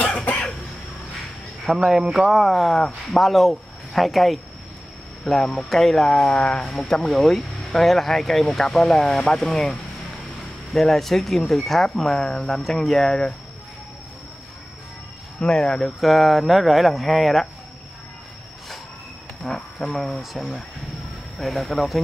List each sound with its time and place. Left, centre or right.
1.7 s speech: centre
6.7 s speech: centre
15.4 s speech: centre
16.0 s speech: centre
19.4 s insect: centre
20.2 s speech: centre